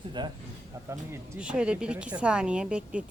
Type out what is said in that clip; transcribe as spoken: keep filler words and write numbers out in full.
Şöyle bir iki saniye.